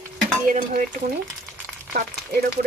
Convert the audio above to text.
দিয়ে এরমভাবে একটুখানি এর ওপরে।